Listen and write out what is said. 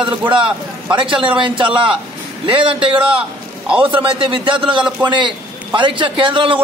కూడా పరీక్షలు నిర్వహించాలా, లేదంటే కూడా అవసరమైతే విద్యార్థులను కలుపుకొని పరీక్ష కేంద్రాలను.